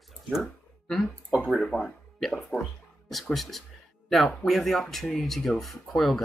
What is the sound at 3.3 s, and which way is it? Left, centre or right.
Speech, centre.